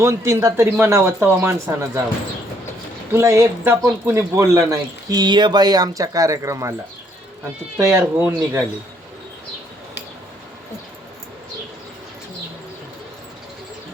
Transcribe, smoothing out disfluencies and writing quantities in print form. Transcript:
दोन तीनदा तरी म्हणावं तवा माणसानं जावं. तुला एकदा पण कुणी बोललं नाही की ये बाई आमच्या कार्यक्रमाला, आणि तू तयार होऊन निघाली.